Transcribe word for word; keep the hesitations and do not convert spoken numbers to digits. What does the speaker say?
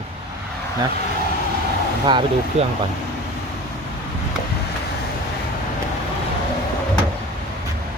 นะ ผมพาไปดูเครื่องก่อน